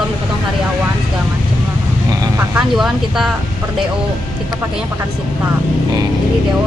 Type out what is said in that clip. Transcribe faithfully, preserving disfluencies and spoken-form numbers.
Belum dipotong karyawan segala macem lah. Heeh. Pakan juga kan kita per D O, kita pakainya pakan Sinta. Hmm. Jadi D O.